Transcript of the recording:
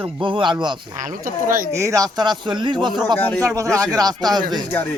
বহু আলু আছে। আলু তো পুরাই। এই রাস্তাটা 40 বছর বা 50 বছর আগে রাস্তা আছে।